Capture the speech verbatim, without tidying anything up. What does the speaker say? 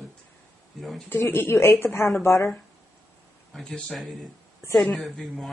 You know, Did you eat? You ate the pound of butter? I guess I ate it. So She got a big.